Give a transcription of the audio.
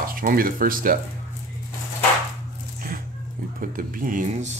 Show me the first step. We put the beans.